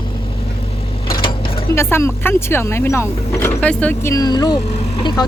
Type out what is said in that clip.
มันก็ซ้ำบักท่านเชื่อมไหมพี่น้อง เคยซื้อกินลูกที่เขา